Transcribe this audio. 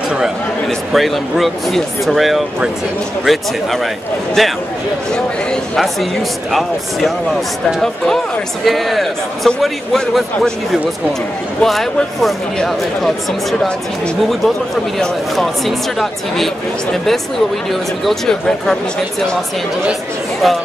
Terrell. And it's Braylon Brooks. Yes. Terrell Britton. Britton. All right. Now, I see you all styled. Of course. Yeah. So what do you do? What's going on? Well, I work for a media outlet called Scenester.tv. Well, we both work for a media outlet called Scenester.tv, and basically what we do is we go to red carpet events in Los Angeles.